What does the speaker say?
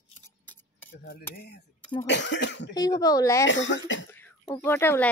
সেই সোপা ওলাই আছে, চাচোন। ওপৰতে ওলাই।